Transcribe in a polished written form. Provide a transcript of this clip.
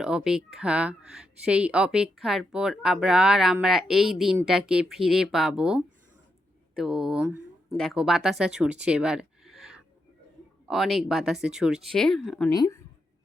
অপেক্ষা, সেই অপেক্ষার পর আবার আমরা এই দিনটাকে ফিরে পাবো। তো দেখো বাতাসা ছুঁড়ছে, এবার অনেক বাতাসা ছুঁড়ছে উনি।